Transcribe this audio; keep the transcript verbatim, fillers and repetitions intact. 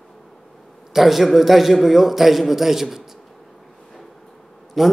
大丈夫大丈夫よ、大丈夫大丈夫って。なん